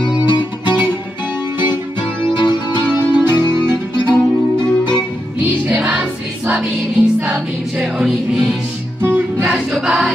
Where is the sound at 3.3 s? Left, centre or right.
Right.